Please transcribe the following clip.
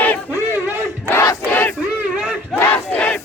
We want justice. We want justice.